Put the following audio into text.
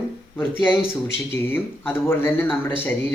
വൃത്തിയായും സൂക്ഷിക്കുകയും അതുപോലെ തന്നെ നമ്മുടെ ശരീരം.